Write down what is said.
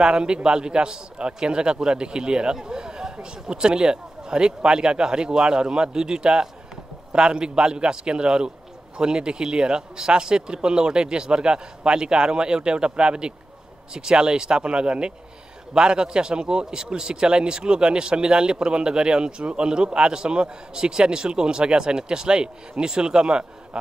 प्रारम्भिक बाल विकास केन्द्रका कुरादेखि लिएर उच्च हरेक पालिकाका हरेक वार्डहरूमा दुई दुईटा प्रारम्भिक बाल विकास केन्द्रहरू खोल्नेदेखि लिएर 753वटै देशभरका पालिकाहरूमा एउटा एउटा प्राविधिक शिक्षालय स्थापना गर्ने, 12 कक्षासम्मको स्कुल शिक्षालाई निःशुल्क गर्ने संविधानले प्रबन्ध गरे अनुरूप आजसम्म शिक्षा निःशुल्क हुन सकेका छैन, त्यसलाई निःशुल्कमा।